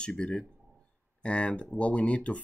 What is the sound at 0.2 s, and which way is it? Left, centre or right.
Speech, centre.